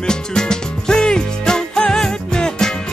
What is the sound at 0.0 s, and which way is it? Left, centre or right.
Music, centre.